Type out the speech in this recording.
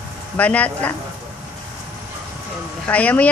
Banat lang. Kaya mo yan.